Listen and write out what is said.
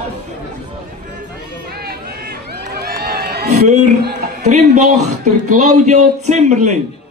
Für Trimbach der Claudio Zimmerli.